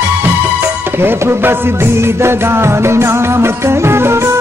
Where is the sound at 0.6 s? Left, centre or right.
Right.